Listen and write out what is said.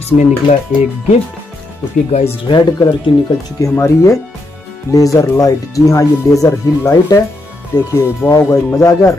इसमें निकला एक gift. Okay guys, red colour की निकल चुकी हमारी ये लेजर लाइट। जी हाँ, ये लेजर ही लाइट है। देखिए वाह गाइस, मजा आ गया।